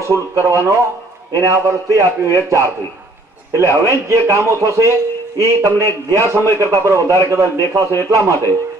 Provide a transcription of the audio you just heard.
વસૂલ કરવાનો એને આ વર્ષથી આપ્યું 1/4થી. એટલે હવે જે કામો થશે એ તમને ગયા સમય કરતા પર વધારે કદાચ દેખાશે એટલા માટે.